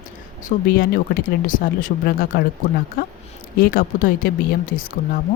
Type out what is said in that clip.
So బియ్యాన్ని 1కి 2 సార్లు శుభ్రంగా కడుక్కున్నాక ఏ కప్పుతో అయితే బియ్యం తీసుకున్నామో.